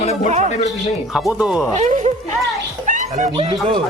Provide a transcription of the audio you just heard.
খাবো তো। তাহলে বুঝলি তো।